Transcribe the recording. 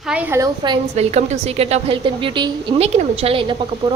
Hi hello friends, welcome to Secret of Health and Beauty. இன்றைக்கி நம்ம channel என்ன பார்க்க போகிறோம்?